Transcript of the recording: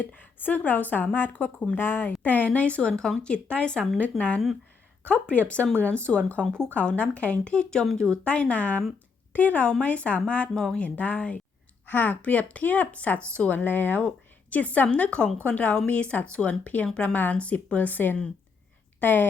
ซึ่งเราสามารถควบคุมได้ แต่ในส่วนของจิตใต้สำนึกนั้น เขาเปรียบเสมือนส่วนของภูเขาน้ำแข็งที่จมอยู่ใต้น้ำที่เราไม่สามารถมองเห็นได้ หากเปรียบเทียบสัดส่วนแล้ว จิตสำนึกของคนเรามีสัดส่วนเพียงประมาณ 10%แต่